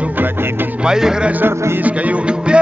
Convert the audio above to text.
Поиграть с артисткою.